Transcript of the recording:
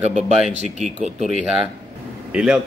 Kababayan, si Kiko Torija. Hello.